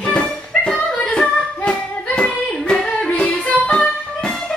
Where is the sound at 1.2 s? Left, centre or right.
Centre.